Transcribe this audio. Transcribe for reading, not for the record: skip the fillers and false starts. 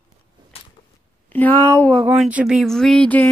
Now we're going to be reading.